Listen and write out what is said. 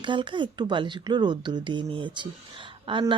হালকা একটু বালিশগুলো রোদ্দুর দিয়ে নিয়েছি। আর না।